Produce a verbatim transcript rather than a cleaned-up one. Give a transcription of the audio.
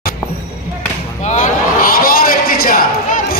আবার একটি চার।